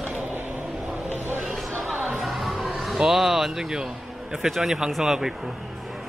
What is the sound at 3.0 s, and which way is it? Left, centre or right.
Speech, centre.